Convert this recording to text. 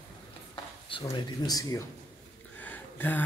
Sorry, I didn't see you. ده.